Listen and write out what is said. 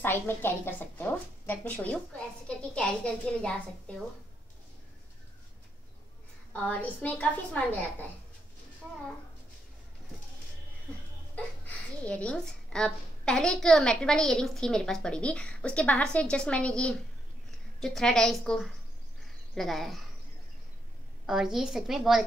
Side में carry कर सकते हो। Let me show you. ऐसे करके कैरी करके ले जा सकते हो और इसमें काफ़ी सामान भी आता है। हाँ। ये इयरिंग्स पहले एक मेटल वाली इयरिंग्स थी मेरे पास पड़ी हुई, उसके बाहर से जस्ट मैंने ये जो थ्रेड है इसको लगाया है और ये सच में बहुत।